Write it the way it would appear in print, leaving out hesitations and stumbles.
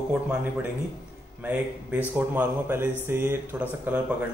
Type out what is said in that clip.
Coat मारनी पड़ेगी। मैं एक बेस कोट मारूंगा पहले, जिससे ये थोड़ा सा कलर पकड़।